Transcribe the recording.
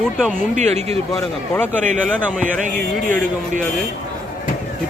கூட்டம் முண்டி அடிக்குது பாருங்க. குளக்கரையிலலாம் நம்ம இறங்கி வீடியோ எடுக்க முடியாது.